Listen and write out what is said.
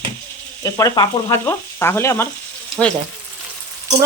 এরপরে পাঁপড় ভাজবো, তাহলে আমার হয়ে যায়।